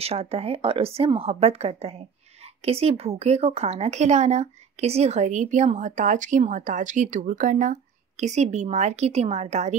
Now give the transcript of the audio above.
आता है और उससे मोहब्बत करता है। किसी भूखे को खाना खिलाना, किसी गरीब या मोहताज की मोहताजगी दूर करना, किसी बीमार की तीमारदारी।